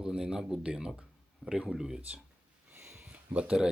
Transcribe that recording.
На будинок, регулюється. Батарея.